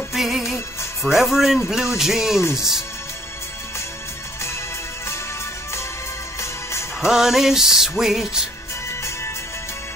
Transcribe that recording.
Be forever in blue jeans. Honey sweet.